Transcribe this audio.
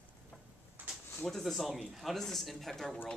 So what does this all mean? How does this impact our world?